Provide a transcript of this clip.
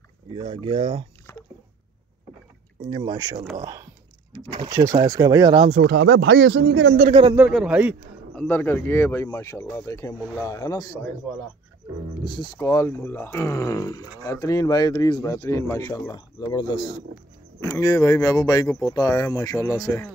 ये आ गया, ये माशाल्लाह अच्छे साइज़ का है भाई, आराम से उठा। अबे भाई ऐसे नहीं कर, अंदर कर, अंदर कर भाई, अंदर कर। ये भाई माशाल्लाह देखें मुल्ला है ना साइज़ वाला, this is call मुल्ला। बेहतरीन भाई इदरीस, बेहतरीन माशाल्लाह, ज़बरदस्त। ये भाई महबूब भाई को पोता आया है माशाल्लाह से।